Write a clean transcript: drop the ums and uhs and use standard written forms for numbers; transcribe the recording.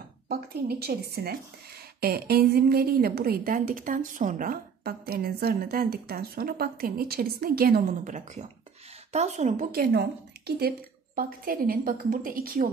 Bakterinin içerisine enzimleriyle burayı deldikten sonra, bakterinin zarını deldikten sonra bakterinin içerisine genomunu bırakıyor. Daha sonra bu genom gidip bakterinin, bakın burada iki yol